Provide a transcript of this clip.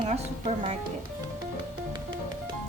Mga supermarket.